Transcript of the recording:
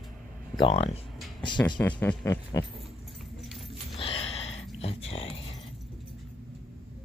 Gone. Okay.